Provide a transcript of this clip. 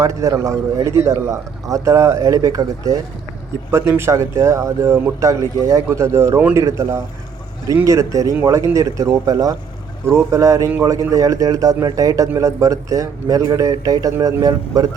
ಮಾಡ್ತಿದ್ದಾರಲ್ಲ ಅವರು, ಎಳಿತಿದ್ದಾರಲ್ಲ, ಆ ಥರ ಎಳಿಬೇಕಾಗುತ್ತೆ. 20 ನಿಮಿಷ ಆಗುತ್ತೆ ಅದು ಮುಟ್ಟಾಗಲಿಕ್ಕೆ. ಯಾಕೆ ಗೊತ್ತಾ? ಅದು ರೌಂಡ್ ಇರುತ್ತಲ್ಲ, ರಿಂಗ್ ಇರುತ್ತೆ, ರಿಂಗ್ ಒಳಗಿಂದ ಇರುತ್ತೆ ರೋಪೆಲ್ಲ. ರೋಪೆಲ್ಲ ರಿಂಗ್ ಒಳಗಿಂದ ಎಳ್ದು ಎಳ್ದಾದ್ಮೇಲೆ ಟೈಟ್ ಆದಮೇಲೆ ಅದು ಬರುತ್ತೆ ಮೇಲ್ಗಡೆ. ಟೈಟ್ ಆದಮೇಲೆ ಅದು ಮೇಲೆ ಬರುತ್ತೆ.